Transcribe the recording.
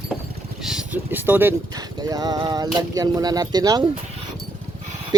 student. Kaya lagyan muna natin ng